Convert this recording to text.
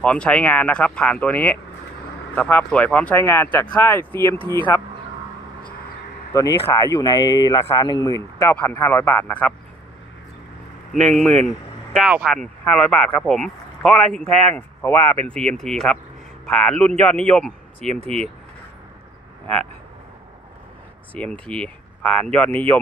พร้อมใช้งานนะครับ ผ่านตัวนี้ สภาพสวยพร้อมใช้งานจากค่าย CMT ครับ ตัวนี้ขายอยู่ในราคา 19,500 บาทนะครับ 19,500 บาทครับผม เพราะอะไรถึงแพง เพราะว่าเป็น CMT ครับ ผานรุ่นยอดนิยม CMT นะฮะ CMT ผานยอดนิยม